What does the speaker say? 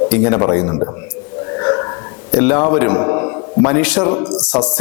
ഇങ്ങനെ പറയുന്നുണ്ട്: എല്ലാവരും മനുഷ്യർ.